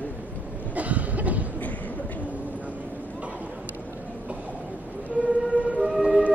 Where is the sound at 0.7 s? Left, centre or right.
Right.